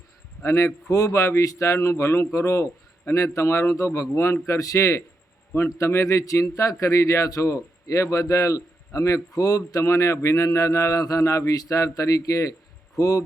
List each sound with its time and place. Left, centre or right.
0.4 s a man's voice: left
4.4 s a man's voice: left
7.3 s a man's voice: left